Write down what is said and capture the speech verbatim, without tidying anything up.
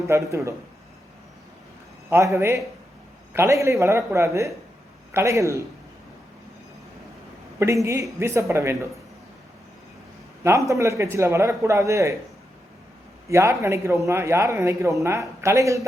தடுத்துவிடும். ஆகவே களைகளை வளரக்கூடாது, களைகள் பிடுங்கி வீசப்பட வேண்டும். நாம் தமிழர் கட்சியில் வளரக்கூடாது யார் நினைக்கிறோம்னா யார் நினைக்கிறோம்னா களைகள்.